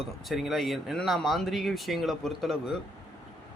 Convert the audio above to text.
சரிங்களா? என்னென்னா மாந்திரீக விஷயங்களை பொறுத்தளவு.